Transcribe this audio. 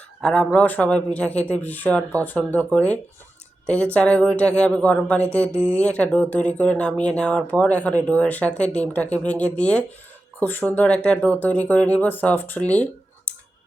আর আমরাও সবাই পিঠা খেতে ভীষণ পছন্দ করি। তো এই যে চালের গুঁড়িটাকে আমি গরম পানিতে দিয়ে একটা ডো তৈরি করে নামিয়ে নেওয়ার পর এখন এই ডোয়ের সাথে ডিমটাকে ভেঙে দিয়ে খুব সুন্দর একটা ডো তৈরি করে নিব সফটলি।